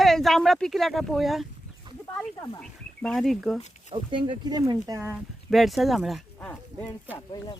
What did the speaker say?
जांभळा पिकल्या का पोया? बारीक आमा. बारीक गो. तेंका कितें म्हणटा? बेडसा जांभळा. हा, बेडसा पहिला.